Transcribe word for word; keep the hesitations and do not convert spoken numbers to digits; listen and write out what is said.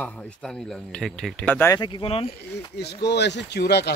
हाँ, स्थानीय लैंग्वेज। ठीक ठीक ठीक। दादा ऐसे की कौन? इसको ऐसे चूरा कहा।